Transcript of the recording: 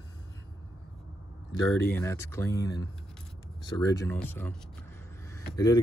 Dirty, and that's clean, and it's original, so they did a